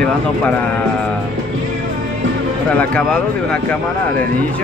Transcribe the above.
Llevando para el acabado de una cámara de ninja.